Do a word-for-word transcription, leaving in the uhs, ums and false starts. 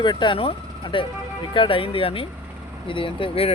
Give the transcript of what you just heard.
పెట్టాను, అంటే రికార్డ్ అయింది కానీ ఇది అంటే వేరే.